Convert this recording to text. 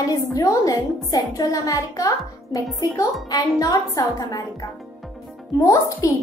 And is grown in Central America, Mexico and North South America. Most people